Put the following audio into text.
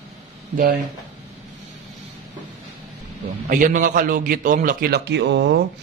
Dai. Ayan mga kalugit, oh, ang laki-laki oh.